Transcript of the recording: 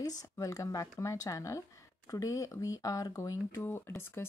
Guys, welcome back to my channel. Today we are going to discuss